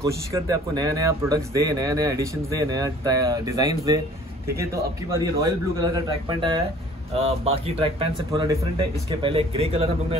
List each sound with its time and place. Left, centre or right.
0.0 s speech: centre